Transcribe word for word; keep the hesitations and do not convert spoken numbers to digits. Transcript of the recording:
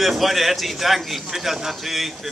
Liebe Freunde, herzlichen Dank. Ich finde das natürlich.